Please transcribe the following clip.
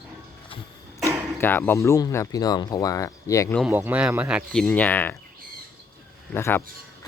กะบำรุงนะพี่น้องเพราะว่าแยกนมออกมามาหัดกินหญ้า นะครับ